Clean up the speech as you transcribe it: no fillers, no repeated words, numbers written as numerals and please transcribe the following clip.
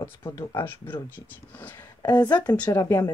Od spodu aż brudzić. Zatem przerabiamy.